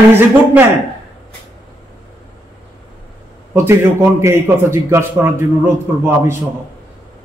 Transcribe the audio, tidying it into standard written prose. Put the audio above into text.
Is a good man. ফকির রোকনকে এই কথা জিজ্ঞাসা করার জন্য অনুরোধ করবো আমি সহ।